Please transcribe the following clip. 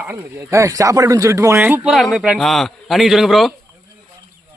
சாப்பாடு எப்படின்னு சொல்லிட்டு போனேன். சூப்பரா இருந்தது ஃப்ரெண்ட்ஸ். ஆ, நீங்க சொல்லுங்க ப்ரோ.